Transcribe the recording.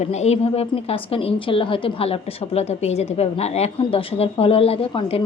না। এইভাবে আপনি কাজ করেন, ইনশাল্লাহ হয়তো ভালো একটা সফলতা পেয়ে যেতে পারবেন। আর এখন 10,000 ফলোয়ার লাগে কন্টেন্ট।